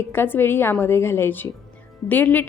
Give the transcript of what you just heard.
एकाच वेळी यामध्ये घालायची. 1.5 लिटर.